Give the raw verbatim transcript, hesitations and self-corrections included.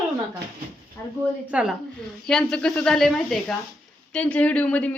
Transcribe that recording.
नका. अरे गोल. चला, ह्यांचं कसं झालंय माहितीये का? त्यांच्या व्हिडिओमध्ये मी.